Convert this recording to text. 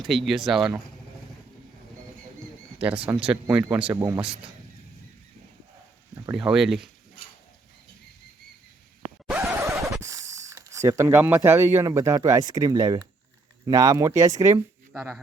થઈ ગયો છે જવાનો. અત્યારે સનસેટ પોઈન્ટ પણ છે બહુ મસ્ત. આપણી હવેલી. ચેતન ગામમાંથી આવી ગયો ને બધા હાટુ આઈસ્ક્રીમ લાવે ને આ મોટી આઈસ્ક્રીમ.